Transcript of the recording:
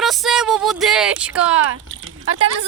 Красиво водичка! Артем.